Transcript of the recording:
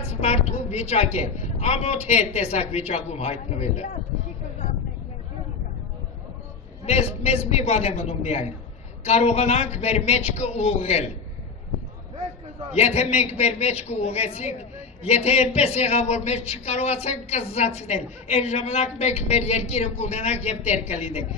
Մարդու վիճակ է, ամոթ է այդ տեսակ վիճակում հայտնվելը։ Մեզ մի բան է մնում միայն, կարողանանք մեր մեջքը ուղղել։ Եթե մենք մեր մեջքը ուղղեցինք, եթե այնպես եղավ, որ մեզ չկարողացանք կզացնել, այն ժամանակ մենք մեր երկիրը կունենանք եւ տեր կլինենք։